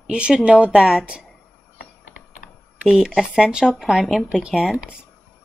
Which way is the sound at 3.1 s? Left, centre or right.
Centre.